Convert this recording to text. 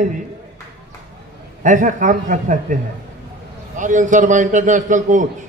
भी ऐसा काम कर सकते हैं। Aryan Sharma international coach.